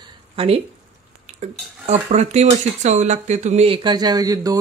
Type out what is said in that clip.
आणि अप्रतिम अशी चव लागते. तुम्ही एकाच्या ऐवजी दोन.